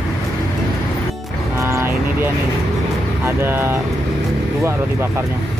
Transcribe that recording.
Nah, ini dia nih, ada dua roti bakarnya.